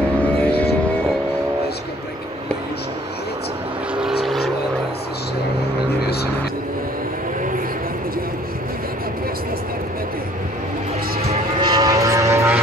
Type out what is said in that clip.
Wydaje się, że Paweł Szkopek już nieco skoczył, ale teraz jeszcze i chyba będzie miał, uwaga, prosta start mety.